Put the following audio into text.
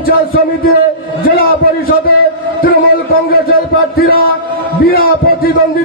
পঞ্চায়েত সমিতি, জেলা পরিষদে তৃণমূল কংগ্রেসের প্রার্থীরা বিনা প্রতিদ্বন্দ্বিতা।